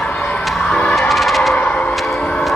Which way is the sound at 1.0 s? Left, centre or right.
Centre.